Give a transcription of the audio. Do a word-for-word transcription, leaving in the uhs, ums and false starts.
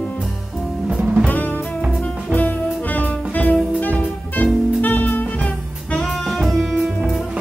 (no speech)